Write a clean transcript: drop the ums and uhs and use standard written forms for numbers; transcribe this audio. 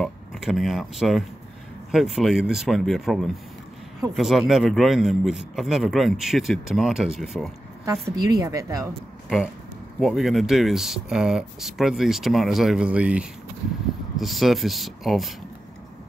Are coming out, so hopefully this won't be a problem. Because I've never grown them with, I've never grown chitted tomatoes before. That's the beauty of it, though. But what we're going to do is spread these tomatoes over the surface of